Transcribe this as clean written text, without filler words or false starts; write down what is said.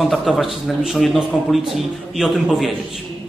Skontaktować się z najbliższą jednostką policji i o tym powiedzieć.